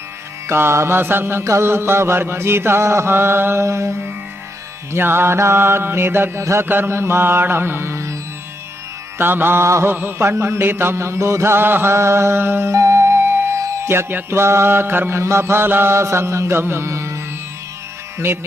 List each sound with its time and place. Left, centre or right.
0.5 s music: right
1.4 s mantra: right
3.6 s mantra: right
4.9 s music: right
6.4 s mantra: right
6.7 s music: right
9.2 s music: right
9.7 s mantra: right
9.9 s music: right
10.4 s mantra: right